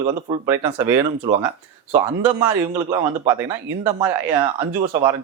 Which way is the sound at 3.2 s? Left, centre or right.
Centre.